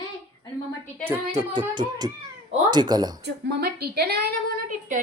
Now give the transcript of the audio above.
आणि mamma Teton. चुप चुप चुप चुप चुप. ओ. टिकाला. मम्मा टिटन आहे ना बनवते.